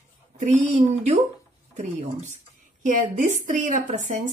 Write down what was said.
3 into 3 ohms. Here this 3 represents